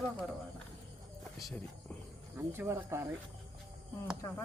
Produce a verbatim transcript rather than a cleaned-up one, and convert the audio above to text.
കുറവാണ്. ശരി. അഞ്ചു പറ കറി. ഉം, കറ.